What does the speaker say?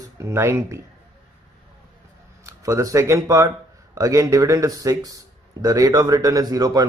90. For the second part, again dividend is 6, the rate of return is 0.1.